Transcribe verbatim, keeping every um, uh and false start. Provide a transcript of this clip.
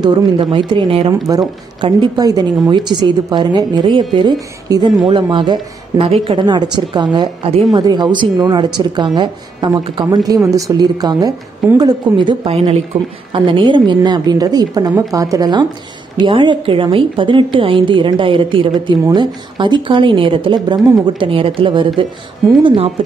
தோறும் இந்த மைத்திரை நேரம் வரும். கண்டிப்பாக இதை நீங்கள் முயற்சி செய்து பாருங்கள். நிறைய பேர் இதன் மூலமாக நகைக்கடன் அடைச்சிருக்காங்க, அதே மாதிரி ஹவுசிங் லோன் அடைச்சிருக்காங்க. நமக்கு கமெண்ட்லேயும் வந்து சொல்லியிருக்காங்க. உங்களுக்கும் இது பயனளிக்கும். அந்த நேரம் என்ன அப்படின்றத இப்போ நம்ம பார்த்துடலாம். வியாழக்கிழமை பதினெட்டு ஐந்து இரண்டாயிரத்தி இருபத்தி மூணு அதிகாலை நேரத்தில் பிரம்ம முகூர்த்த நேரத்தில் வருது. மூணு நாற்பத்தி.